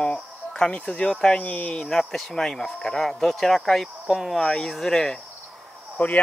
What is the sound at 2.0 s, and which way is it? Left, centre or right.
Speech, centre.